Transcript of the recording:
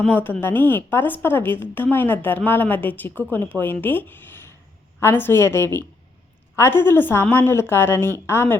అర్థమవుతుందని పరస్పర విరుద్ధమైన ధర్మాల మధ్య చిక్కుకొని పోయింది అనసూయదేవి. అతిథులు సామాన్యులు కారని ఆమె.